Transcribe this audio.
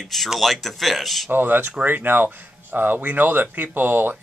sure like to fish. Oh, that's great. Now, we know that people